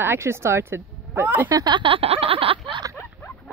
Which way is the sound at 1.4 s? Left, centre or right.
Right.